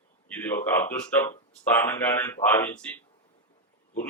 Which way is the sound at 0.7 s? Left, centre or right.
Centre.